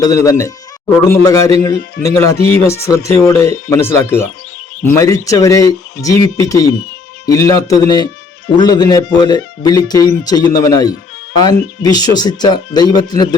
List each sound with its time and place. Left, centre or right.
0.0 s speech: centre